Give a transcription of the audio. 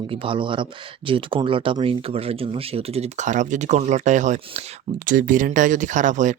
কি ভালো খারাপ, যেহেতু কন্ট্রোলারটা আপনার ইনকিউবেটরের জন্য, সেহেতু যদি খারাপ যদি কন্ট্রোলারটাই হয়, যদি ব্রেনটাই যদি খারাপ হয়।